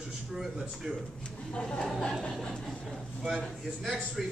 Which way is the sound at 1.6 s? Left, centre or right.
Centre.